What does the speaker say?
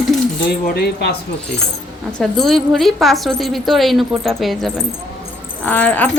2 ভরি 5 রতি। আচ্ছা, 2 ভরি 5 রতির ভিতর এই নুপুরটা পেয়ে যাবেন। আর আপনার